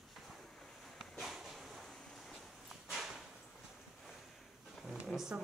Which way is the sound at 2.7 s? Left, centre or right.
Centre.